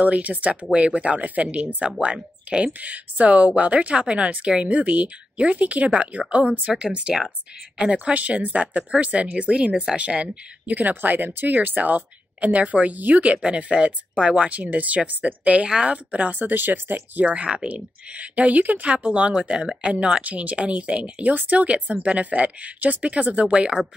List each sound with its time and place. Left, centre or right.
0.0 s speech: right
14.5 s speech: right
17.3 s speech: right
23.4 s speech: centre